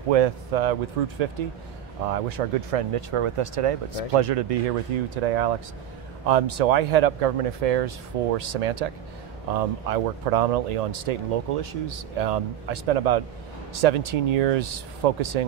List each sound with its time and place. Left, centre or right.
0.1 s speech: right